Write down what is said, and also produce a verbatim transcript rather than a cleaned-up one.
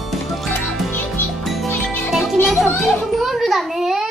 素敵なショッピングモールだね。